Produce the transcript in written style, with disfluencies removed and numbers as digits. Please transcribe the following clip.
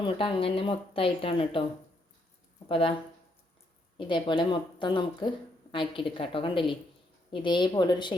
മുട്ട അങ്ങനെ മൊത്തമായിട്ടാണ് കേട്ടോ. അപ്പോൾ അതാ ഇതേപോലെ മൊത്തം നമുക്ക് ആക്കിയെടുക്കാം കേട്ടോ. കണ്ടില്ലേ, ഇതേപോലെ ഒരു.